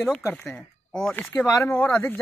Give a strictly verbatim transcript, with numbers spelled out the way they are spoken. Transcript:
लोग करते हैं। और इसके बारे में और अधिक।